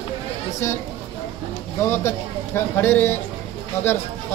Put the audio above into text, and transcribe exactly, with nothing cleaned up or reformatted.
इसे दो वक्त खड़े रहे, अगर।